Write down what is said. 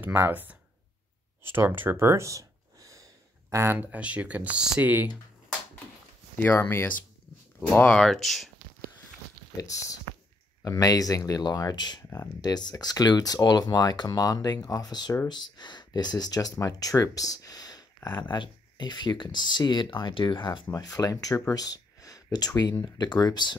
Mouth Stormtroopers. And as you can see, the army is large. It's amazingly large, and this excludes all of my commanding officers. This is just my troops. And if you can see it, I do have my Flametroopers between the groups.